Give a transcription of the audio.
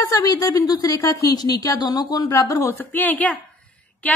सा भी इधर बिंदु से रेखा खींचनी, क्या दोनों कोण बराबर हो सकते हैं क्या? क्या?